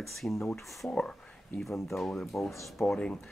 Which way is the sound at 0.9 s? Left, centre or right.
Centre.